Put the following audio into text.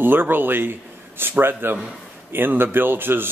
Liberally spread them in the bilges.